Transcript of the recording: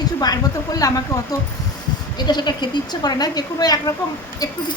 কিছু বারবত করলে আমাকে অত এটা সেটা খেতে ইচ্ছে করে না, যে কোনো একরকম একটু।